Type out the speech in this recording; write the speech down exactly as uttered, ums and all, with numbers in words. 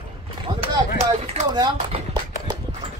On the back, guys. Let's go now.